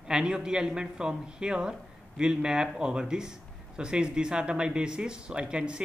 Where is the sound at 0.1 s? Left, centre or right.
Centre.